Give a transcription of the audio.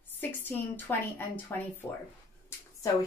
16, 20, and 24. So